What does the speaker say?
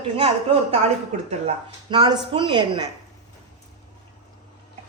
அதுக்குள்ள ஒரு தாளிப்பு கொடுத்துடலாம். 4 ஸ்பூன் எண்ணெய்.